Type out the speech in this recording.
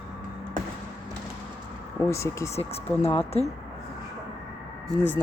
Ось якісь експонати. Не знаю.